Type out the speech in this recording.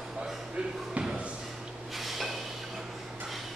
Good.